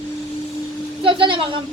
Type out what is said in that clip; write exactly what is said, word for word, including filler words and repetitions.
Sözünə baxım.